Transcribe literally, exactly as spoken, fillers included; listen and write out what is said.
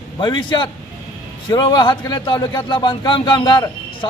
भविष्यात शिरोळ व हातकणंगले तालुक्यातला बांधकाम कामगार.